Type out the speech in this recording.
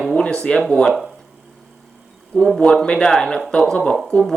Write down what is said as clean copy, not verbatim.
หูเนี่ยเสียบวช กูบวชไม่ได้นะโตะเขาบอกกูบ